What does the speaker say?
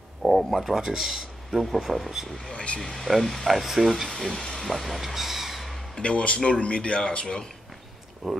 Or mathematics. Don't qualify for senior. Oh, I see. And I failed in mathematics. There was no remedial as well? Oh,